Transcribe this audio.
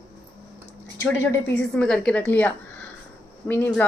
छोटे छोटे पीसेस में करके रख लिया। Mini vlog.